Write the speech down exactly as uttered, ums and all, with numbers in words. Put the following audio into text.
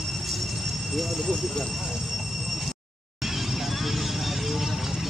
វាឲ្យរបួសតិច។